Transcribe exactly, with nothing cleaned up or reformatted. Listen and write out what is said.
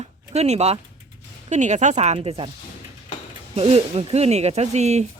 คืนนี้บ่ คืนนี้ก็เช้าสามแต่สัน มื้ออื้อมื้อคืนนี้ก็เช้าสี่